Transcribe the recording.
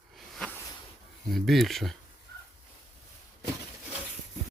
Не більше.